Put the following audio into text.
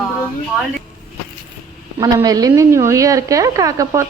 మనం వెళ్ళింది న్యూ ఇయర్కే, కాకపోతే.